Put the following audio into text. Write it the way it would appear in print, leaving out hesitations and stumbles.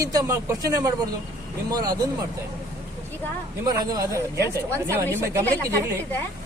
ಅಂತ ಕ್ವಶನ್ ಮಾಡಬಾರ್ದು. ನಿಮ್ಮವ್ರು ಅದನ್ನು ಮಾಡ್ತಾ ಇದ್ದಾರೆ. ಈಗ ನಿಮ್ಮವ್ರು ಅದು ಹೇಳ್ತಾ ಇದ್ದಾರೆ. ನಿಮ್ಮ ಗಮನಕ್ಕೆ ಇರಲಿ. ಇದೆ.